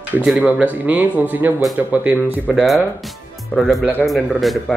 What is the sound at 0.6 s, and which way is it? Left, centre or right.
A man's voice, right.